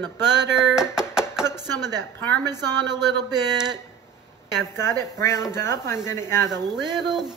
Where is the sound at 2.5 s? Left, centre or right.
Centre.